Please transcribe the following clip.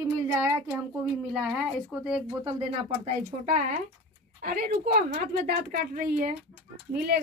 मिल जाएगा कि हमको भी मिला है। इसको तो एक बोतल देना पड़ता है, छोटा है। अरे रुको, हाथ में दांत काट रही है। मिलेगा।